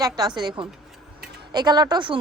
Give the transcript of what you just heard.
একটা আছে দেখুন, এই কালারটাও সুন্দর।